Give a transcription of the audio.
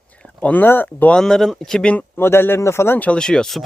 Onunla Doğanların 2000 modellerinde falan çalışıyor.